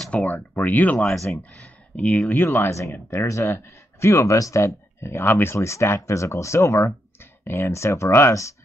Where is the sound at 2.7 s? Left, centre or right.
Left.